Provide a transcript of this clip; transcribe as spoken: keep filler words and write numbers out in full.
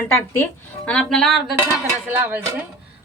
टाकते आणि आपल्याला अर्धा झाकण असं लावायचं.